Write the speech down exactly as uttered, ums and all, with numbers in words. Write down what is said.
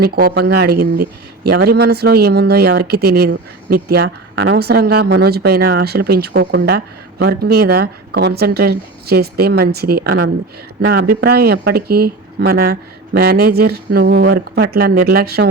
అని కోపంగా అడిగింది. ఎవరి మనసులో ఏముందో ఎవరికీ తెలియదు నిత్య. అనవసరంగా మనోజ్ పైన ఆశలు పెంచుకోకుండా వర్క్ మీద కాన్సన్ట్రేట్ చేస్తే మంచిది అని అంది. నా అభిప్రాయం ఎప్పటికీ మన మేనేజర్ నువ్వు వర్క్ పట్ల నిర్లక్ష్యం.